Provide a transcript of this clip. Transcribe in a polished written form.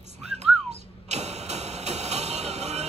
Snake eyes.